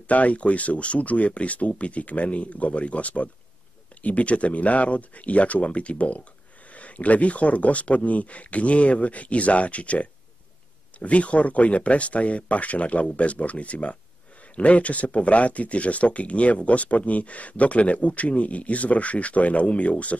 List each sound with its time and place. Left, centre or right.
0.1 s speech: left